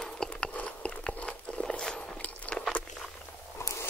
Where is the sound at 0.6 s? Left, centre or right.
Left.